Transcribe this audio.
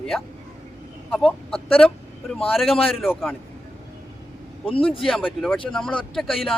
അപ്പോൾ അത്തരം ഒരു മാരകമായൊരു ലോക്കാണിത്. ഒന്നും ചെയ്യാൻ പറ്റില്ല. പക്ഷെ നമ്മൾ ഒറ്റ കയ്യിലാണ്.